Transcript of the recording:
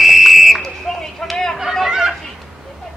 Strongy, come out, come up, Lucy.